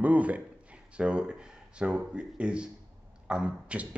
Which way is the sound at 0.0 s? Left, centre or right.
Right.